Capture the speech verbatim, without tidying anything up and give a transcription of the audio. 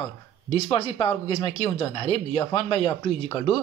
डिस्पर्सिभ पावरको केसमा के हुन्छ भन्दाखेरि F one by F two is equal to।